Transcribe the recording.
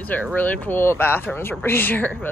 These are really cool bathrooms, we're pretty sure. But